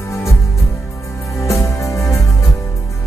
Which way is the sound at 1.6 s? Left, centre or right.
Left.